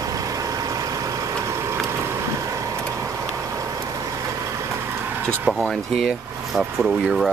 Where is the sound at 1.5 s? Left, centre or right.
Right.